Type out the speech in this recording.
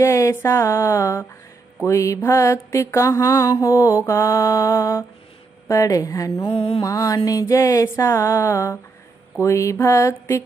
जैसा कोई भक्त कहाँ होगा, पर हनुमान जैसा कोई भक्त।